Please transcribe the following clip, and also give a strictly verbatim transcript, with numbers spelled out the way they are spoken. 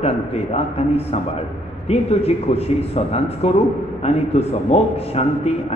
तांकां राख आनी सांबाळ. ती तुजी खोशी सदांच करूं आनी तुजो मोग, शांती.